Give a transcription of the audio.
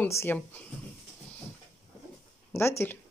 Съем. Да, Тиль?